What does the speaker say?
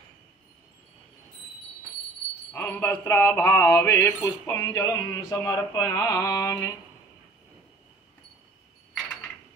हम वस्त्राभावे पुष्पं जलं समर्पयामि।